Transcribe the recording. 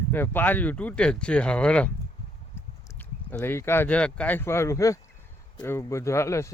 ને પારિયું તૂટે જ છે હા વરમ. એટલે એ કા જરાક કાંઈ વાળું છે, એવું બધું હાલે છે.